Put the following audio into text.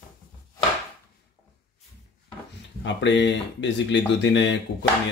આપણે બેઝિકલી દૂધીને કુકરની